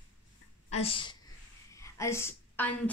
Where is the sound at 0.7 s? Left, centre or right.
Centre.